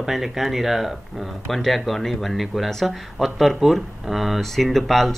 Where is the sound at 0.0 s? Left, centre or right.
Centre.